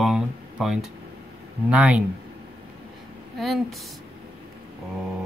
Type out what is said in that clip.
1.9. And